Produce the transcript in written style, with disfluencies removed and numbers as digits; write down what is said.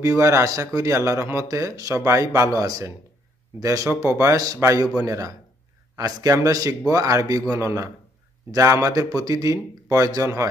Viewer, আশা করি আল্লাহর রহমতে সবাই ভালো আছেন। দেশ ও প্রবাস ভাই বোনেরা, আজকে আমরা শিখব আরবি গণনা, যা আমাদের প্রতিদিন প্রয়োজন হয়।